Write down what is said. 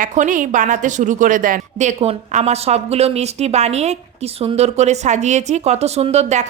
এখনই বানাতে শুরু করে দেন। দেখুন আমার সবগুলো মিষ্টি বানিয়ে কি সুন্দর করে সাজিয়েছি, কত সুন্দর দেখা।